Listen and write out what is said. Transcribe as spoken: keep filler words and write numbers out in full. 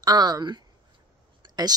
Um, I